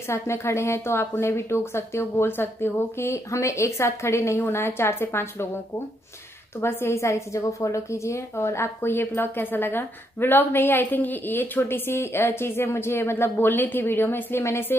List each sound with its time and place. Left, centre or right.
0.1 s a woman's voice: left
3.3 s a woman's voice: left
6.6 s a woman's voice: left
8.5 s a woman's voice: left